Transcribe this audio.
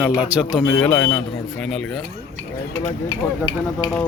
1,09,000 ఆయన అంటున్నాడు ఫైనల్గా. రైతులకి కొట్టుకపోయిన తోడ.